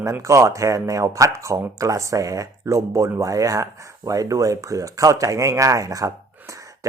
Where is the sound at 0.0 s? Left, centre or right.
Right.